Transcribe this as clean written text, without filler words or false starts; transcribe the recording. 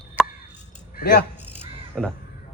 കണ്ടാ?